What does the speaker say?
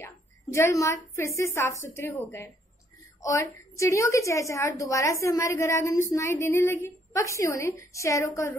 जल मार्ग फिर से साफ सुथरे हो गए और चिड़ियों की चहचहाहट दोबारा से हमारे घर आंगन में सुनाई देने लगी। पक्षियों ने शहरों का।